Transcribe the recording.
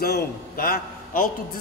Tá?